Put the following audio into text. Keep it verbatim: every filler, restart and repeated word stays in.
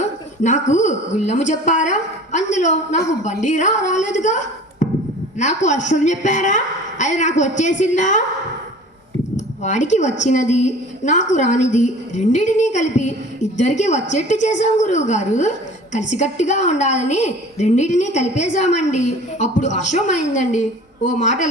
నాకు గుల్లము చెప్పారా? అందులో నాకు బండిరా రాలేదుగా. నాకు అశ్వం చెప్పారా? అది నాకు వచ్చేసిందా? వాడికి వచ్చినది నాకు రానిది రెండిటినీ కలిపి ఇద్దరికి వచ్చేట్టు చేశాం గురువు గారు. కలిసికట్టుగా ఉండాలని రెండిటినీ కలిపేశామండి. అప్పుడు అశ్వమైందండి. ఓ మాట.